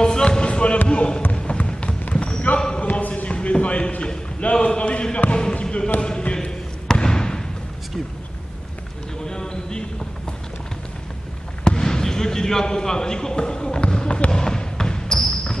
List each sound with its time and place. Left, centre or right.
0.0 s a sound: centre
0.8 s basketball bounce: left
1.3 s music: left
1.7 s clip-clop: left
2.1 s basketball bounce: left
2.8 s a sound: left
5.3 s basketball bounce: left
9.2 s a sound: centre
11.6 s basketball bounce: centre